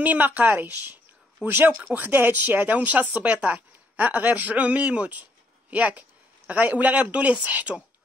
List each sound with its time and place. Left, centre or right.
0.0 s speech: right